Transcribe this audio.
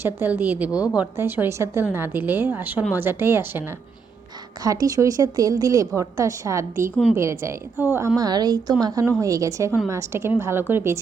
তেল দিয়ে দেবো। ভর্তায় সরিষার তেল না দিলে আসল মজাটাই আসে না। খাঁটি সরিষার তেল দিলে ভর্তার স্বাদ দ্বিগুণ বেড়ে যায়। তো আমার এই তো মাখানো হয়ে গেছে। এখন মাছটাকে আমি ভালো করে বেছে